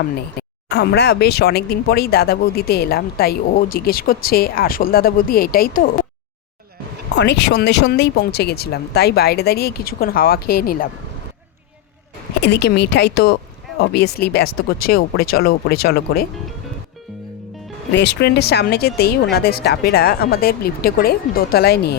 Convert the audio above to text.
সামনে। আমরা বেশ অনেক দিন পরেই দাদা বৌদিতে এলাম, তাই ও জিজ্ঞেস করছে আসল দাদা বৌদি এটাই তো। অনেক সন্ধে সন্ধেই পৌঁছে গেছিলাম, তাই বাইরে দাঁড়িয়ে কিছুক্ষণ হাওয়া খেয়ে নিলাম। এদিকে মিঠাই তো অবভিয়াসলি ব্যস্ত করছে ওপরে চলো ওপরে চলো করে। রেস্টুরেন্টের সামনে যেতেই ওনাদের স্টাফেরা আমাদের লিফটে করে দোতলায় নিয়ে।